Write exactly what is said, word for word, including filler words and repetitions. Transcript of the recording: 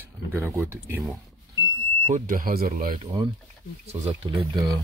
I'm gonna go to E M O. Put the hazard light on so that to let the